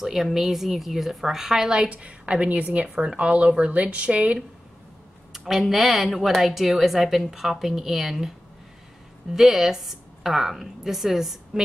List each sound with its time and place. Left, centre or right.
0.0 s a woman's voice: centre; by 4.4 s right
5.4 s a woman's voice: centre
9.3 s a woman's voice: centre